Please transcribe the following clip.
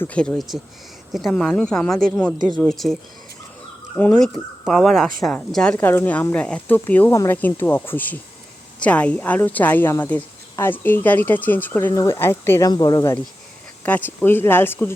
সুখে রয়েছে, যেটা মানুষ আমাদের মধ্যে রয়েছে অনেক পাওয়ার আশা, যার কারণে আমরা এত পেয়েও আমরা কিন্তু অখুশি। চাই, আরও চাই আমাদের। আজ এই গাড়িটা চেঞ্জ করে নেবো, আরেকটা এরম বড় গাড়ি কাছে ওই লাল স্কুটি।